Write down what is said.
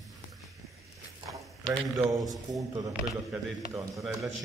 Prendo spunto da quello che ha detto Antonella.